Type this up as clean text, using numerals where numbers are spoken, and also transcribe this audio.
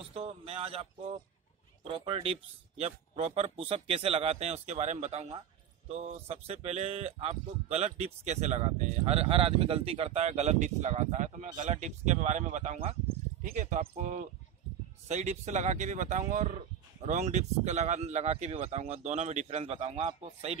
दोस्तों, मैं आज आपको प्रॉपर डिप्स या प्रॉपर पुशअप कैसे लगाते हैं उसके बारे में बताऊंगा। तो सबसे पहले आपको गलत डिप्स कैसे लगाते हैं, हर आदमी गलती करता है, गलत डिप्स लगाता है, तो मैं गलत डिप्स के बारे में बताऊंगा, ठीक है। तो आपको सही डिप्स लगा के भी बताऊंगा और रॉन्ग डिप्स के लगा के भी बताऊंगा, दोनों में डिफरेंस बताऊंगा। आपको सही।